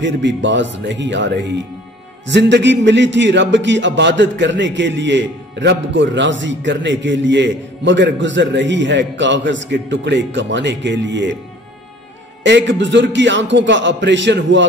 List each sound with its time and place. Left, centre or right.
0.0 s a man's voice: right
12.4 s a man's voice: right